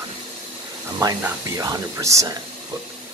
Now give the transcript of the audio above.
I might not be 100%, but.